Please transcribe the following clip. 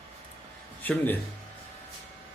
Şimdi.